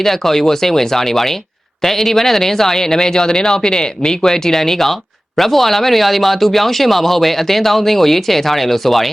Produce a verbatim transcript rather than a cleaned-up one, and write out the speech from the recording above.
သက်ခေါ်ယူဖို့စိတ်ဝင်စားနေပါတယ်။ The Independent သတင်းစာရဲ့နာမည်ကျော်သတင်းထောက်ဖြစ်တဲ့မီကွယ်ဒီလန်နီက Rashford ဟာလာမယ့်နွေရာသီမှာသူပြောင်းရွှေ့မှာမဟုတ်ဘဲအသင်းသုံးသင်းကိုရွေးချယ်ထားတယ်လို့ဆိုပါတယ်။